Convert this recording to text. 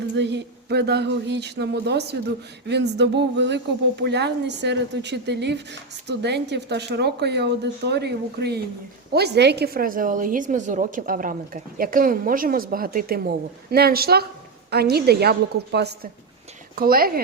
педагогічному досвіду він здобув велику популярність серед учителів, студентів та широкої аудиторії в Україні. Ось деякі фразеологізми з уроків Авраменка, якими ми можемо збагатити мову. Не аншлаг, а ніде яблуку впасти. Колеги.